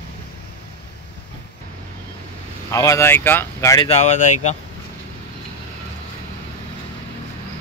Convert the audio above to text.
आवाज आहे का गाडीचा? आवाज आहे का?